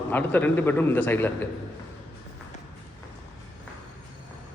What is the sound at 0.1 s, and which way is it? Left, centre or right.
A man's voice, centre.